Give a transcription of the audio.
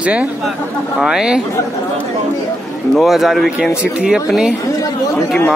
से आए, 9000 वैकेंसी थी अपनी, उनकी।